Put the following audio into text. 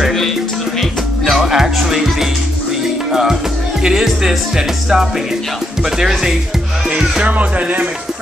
To the paint. No, actually, it is this that is stopping it. Yeah. But there is a thermodynamic.